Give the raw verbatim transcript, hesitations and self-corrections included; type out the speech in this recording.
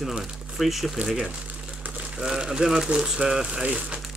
Free shipping again. Uh, and then I bought her a